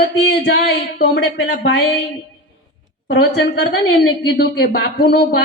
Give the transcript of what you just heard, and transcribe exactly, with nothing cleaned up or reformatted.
ગતિએ જાય તો હમણે પેલા ભાઈ પ્રવચન કરતા ને એમને કીધું કે બાપુનો.